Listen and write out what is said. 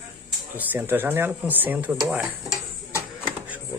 Do centro da janela com o centro do ar. Deixa eu